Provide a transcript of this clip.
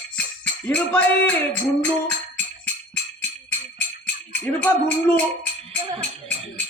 ఇనుపై గుండ్లు, ఇనుప గుండ్లు.